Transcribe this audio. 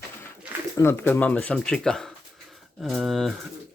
Na przykład mamy samczyka.